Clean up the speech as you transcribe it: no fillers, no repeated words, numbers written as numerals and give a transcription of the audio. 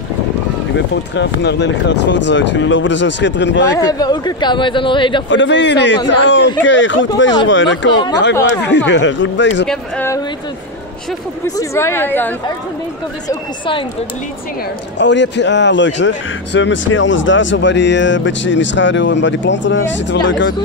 Ik ben fotograaf, vandaag deel ik gratis foto's uit. Jullie lopen er zo schitterend bij. Wij hebben ook een camera en al de hele dag Oh, dat ben je niet? Oh, oké, goed bezig bijna. Kom op, high five. Goed bezig. Ik heb, hoe heet het? Shirt van Pussy Riot aan. Ergens aan deze kant is ook gesigned door de lead singer. Oh, die heb je. Ah, leuk zeg. Zullen we misschien anders daar zo bij die, beetje in die schaduw en bij die planten daar? Ziet er wel leuk uit.